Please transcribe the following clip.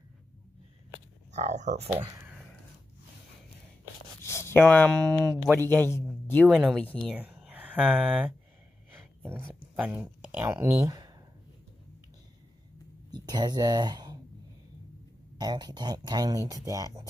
Wow, hurtful. So, what are you guys doing over here? Huh? Having some fun out me? Because, I don't take kindly to that.